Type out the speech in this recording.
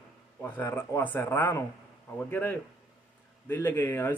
O a Serrano, a cualquiera de ellos. Dile que a ver.